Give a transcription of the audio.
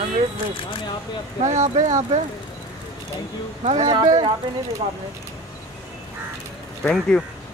Ma'am यहाँ पे, यहाँ पे। Thank you. Ma'am यहाँ पे। यहाँ पे नहीं देखा आपने। Thank you.